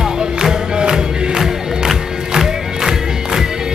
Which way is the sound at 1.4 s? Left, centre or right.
Centre.